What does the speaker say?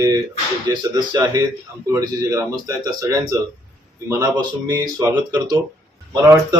जे सदस्य आहेत, अंकुलवाडीचे जे ग्रामस्थ आहेत, त्या सगळ्यांचं मी मनापासून मी स्वागत करतो. मला वाटतं.